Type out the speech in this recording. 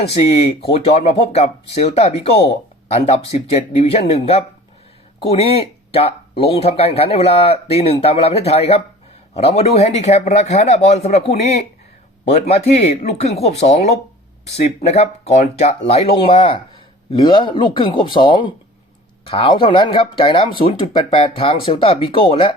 4 โคจรมาพบกับเซลตาบิโกอันดับ 17 ดิวิชั่น 1 ครับ คู่นี้จะลงทำการแข่งขันในเวลาตี 1ตามเวลาประเทศไทยครับ เรามาดูแฮนดิแคปราคาหน้าบอลสำหรับคู่นี้ เปิดมาที่ลูกครึ่งควบ2ลบ10นะครับ ก่อนจะไหลลงมา เหลือลูกครึ่งควบ2ขาวเท่านั้นครับ จ่ายน้ำ 0.88 ทางเซลตาบิโกและ